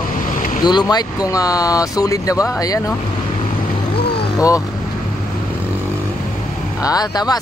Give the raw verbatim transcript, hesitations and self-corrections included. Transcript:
Dolomite kung uh, solid na ba? Ayan oh. Oh. Ah, tama.